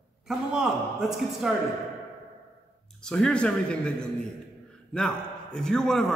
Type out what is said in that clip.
Come along, let's get started. So here's everything that you'll need. Now, if you're one of our